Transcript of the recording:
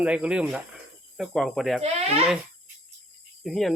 ใดก็ลืมละ แล้วกล่องปลาแดกเห็นไหม อยู่เฮียน